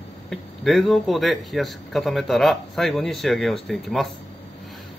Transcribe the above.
はい、冷蔵庫で冷やし固めたら最後に仕上げをしていきます。